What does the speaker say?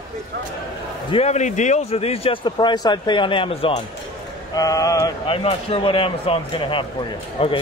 Do you have any deals, or are these just the price I'd pay on Amazon? I'm not sure what Amazon's going to have for you. Okay.